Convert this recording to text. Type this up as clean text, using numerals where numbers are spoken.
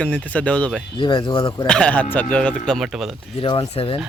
নিতে চায় দেওয়া যাবে? জি ভাই, যোগাযোগ করে। আচ্ছা, যোগাযোগ নাম্বারটা বলেন। 017।